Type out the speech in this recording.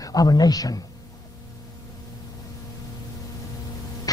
of a nation.